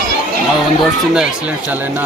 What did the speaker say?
ನಾವು ಒಂದು ವರ್ಷದಿಂದ ಎಕ್ಸಲೆಂಟ್ ಶಾಲೆನ.